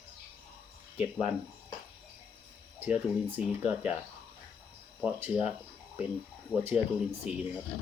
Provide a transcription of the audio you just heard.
7 วัน เชื้อจุลินทรีย์ก็จะ เพาะเชื้อเป็นหัวเชื้อจุลินทรีย์นะครับ